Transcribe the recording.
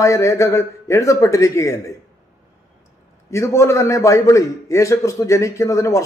രേഖകൾ എഴുതപ്പെട്ടിരിക്കുകയല്ലേ? ഇതുപോലെ തന്നെ ബൈബിളിൽ യേശുക്രിസ്തു ജനിക്കുന്നതിന്